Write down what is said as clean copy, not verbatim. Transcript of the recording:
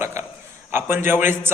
प्रकार. आपण ज्यावेळेस